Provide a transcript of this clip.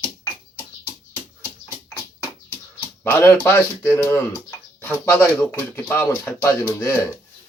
마늘 빠실 때는 방바닥에 놓고 이렇게 빠면 잘 빠지는데,